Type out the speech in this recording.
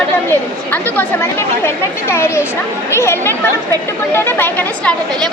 లేదు. అందుకోసమని మేము ఈ హెల్మెట్ని తయారు చేసినాం. ఈ హెల్మెట్ మనం పెట్టుకుంటేనే బైక్ అనేది స్టార్ట్ అవుతుంది.